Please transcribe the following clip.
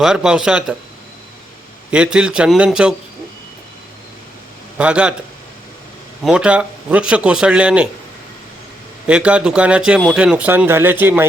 भर पावसात येथील चंदन चौक भागात मोठा वृक्ष कोसळल्याने एका दुकानाचे मोठे नुकसान झाल्याची माहिती.